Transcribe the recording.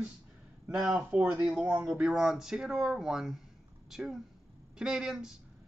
Now for the Luongo Biron Theodore. 1, 2. Canadiens.